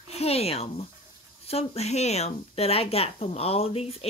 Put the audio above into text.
Ham. Some ham that I got from Aldi's.